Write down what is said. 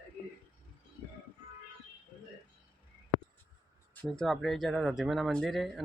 મિત્રો, આપણે આવી ગયા હતા સધીમાના મંદિરે.